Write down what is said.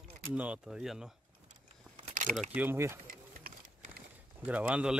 No, todavía no. Pero aquí vamos a ir grabándole.